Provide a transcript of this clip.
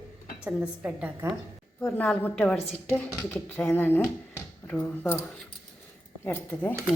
ಚಂದ ಸ್ಪ್ರೆಡ್ ಹಾಕ. ഒരു 4 മുട്ട വടിച്ചിട്ട് ഇതിക്കിട്ടേ ನಾನು ഒരു ಎಡ್ತದೆ.